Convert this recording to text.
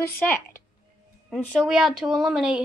Was sad. And so we had to eliminate